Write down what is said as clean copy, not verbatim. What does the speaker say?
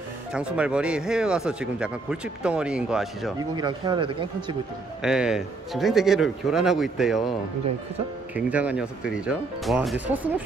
장수말벌이 해외 가서 지금 약간 골칫덩어리인 거 아시죠? 미국이랑 캐나다에도 깽판 치고 있답니다. 네, 지금 생태계를 교란하고 있대요. 굉장히 크죠? 굉장한 녀석들이죠. 와, 이제 서슴없이.